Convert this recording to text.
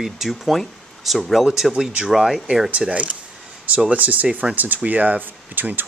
Dewpoint, so relatively dry air today. So let's just say, for instance, we have between